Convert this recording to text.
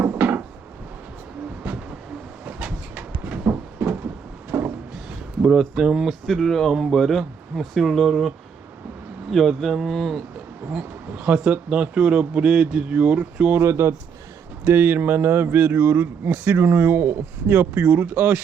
Burası mısır ambarı. Mısırları yazın hasattan sonra buraya diziyoruz. Sonra da değirmene veriyoruz. Mısır unu yapıyoruz.